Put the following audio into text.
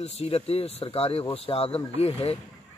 सीरत सरकार गौसे आज़म ये है।